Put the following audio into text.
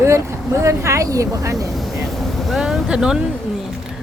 มื้ออื่นขายอีกบ่คะเนี่ย เบิ่งถนนนี่